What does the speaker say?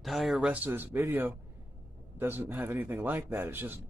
Entire rest of this video doesn't have anything like that. It's just